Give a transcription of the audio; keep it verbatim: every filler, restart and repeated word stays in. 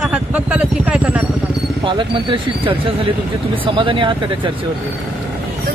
आहात, बघतालच की काय करणार आहोत आम्ही. पालकमंत्र्यांशी चर्चा झाली तुमची, तुम्ही समाधानी आहात का त्या चर्चेवरती?